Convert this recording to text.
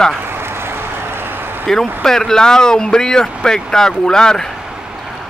Tiene un perlado, un brillo espectacular.